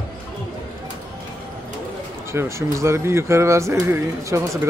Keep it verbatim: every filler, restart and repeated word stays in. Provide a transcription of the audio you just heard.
Şöyle şu muzları bir yukarı verse hiç olmazsa biraz.